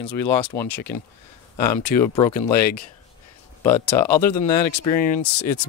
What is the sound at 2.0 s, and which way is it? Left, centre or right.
Speech, centre.